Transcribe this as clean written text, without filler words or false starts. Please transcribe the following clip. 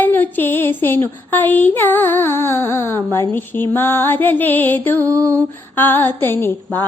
చేసెను, అయినా మనిషి మారలేదు. అతని.